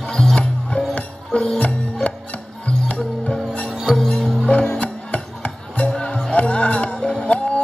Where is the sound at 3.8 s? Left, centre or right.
Centre.